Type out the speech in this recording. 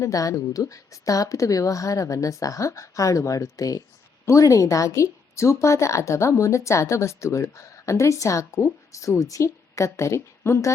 ದಾನುವುದು ಸ್ಥಾಪಿತ ವ್ಯವಹಾರವನ್ನ ಸಹ ಹಾಳು ಮಾಡುತ್ತೆ. ಮೂರನೆಯದಾಗಿ ಚೂಪಾದ ಅಥವಾ ಮೊನಚಾದ ವಸ್ತುಗಳು, ಅಂದರೆ ಚಾಕು, ಸೂಜಿ, ಕತ್ತರಿ ಮುಂತಾದ.